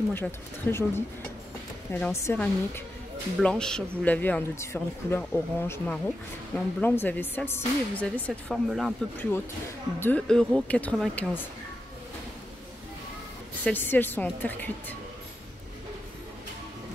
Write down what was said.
Moi, je la trouve très jolie. Elle est en céramique blanche. Vous l'avez, hein, de différentes couleurs, orange, marron. Mais en blanc, vous avez celle-ci et vous avez cette forme-là un peu plus haute. 2,95 €. Celles-ci, elles sont en terre cuite.